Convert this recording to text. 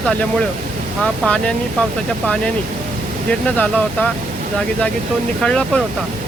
झाल्यामुळं हा पाण्याने, पावसाच्या पाण्याने जीर्ण झाला होता. जागी जागी तो निखळला पण होता.